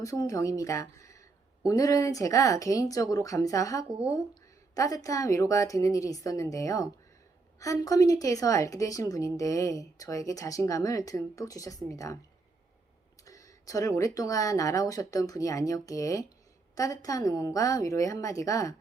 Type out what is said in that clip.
송경입니다. 오늘은 제가 개인적으로 감사하고 따뜻한 위로가 되는 일이 있었는데요. 한 커뮤니티에서 알게 되신 분인데 저에게 자신감을 듬뿍 주셨습니다. 저를 오랫동안 알아오셨던 분이 아니었기에 따뜻한 응원과 위로의 한마디가